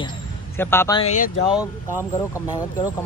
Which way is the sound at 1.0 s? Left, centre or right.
Left.